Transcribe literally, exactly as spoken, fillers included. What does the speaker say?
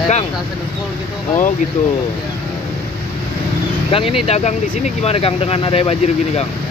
Kang. Gitu. Oh gitu. Kang, ini dagang di sini gimana Kang dengan ada banjir begini Kang?